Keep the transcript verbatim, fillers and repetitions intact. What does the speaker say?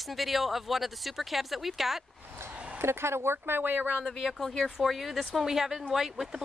Some video of one of the SuperCabs that we've got. I'm gonna kind of work my way around the vehicle here for you. This one we have in white with the